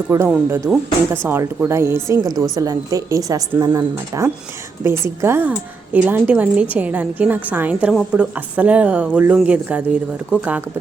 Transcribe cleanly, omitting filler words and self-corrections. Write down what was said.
కూడా ఉండదు. ఇంకా సాల్ట్ కూడా వేసి ఇంకా దోశలు అంతే వేసేస్తున్నాను అనమాట. బేసిక్గా ఇలాంటివన్నీ చేయడానికి నాకు సాయంత్రం అప్పుడు అస్సలు ఒళ్ళొంగేది కాదు ఇదివరకు. కాకపోతే.